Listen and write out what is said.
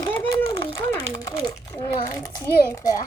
기대되는 게 이건 아니고. 그냥 뒤에 있어요.